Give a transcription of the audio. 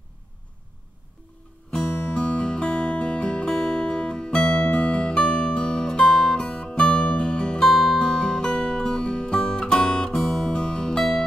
(no speech)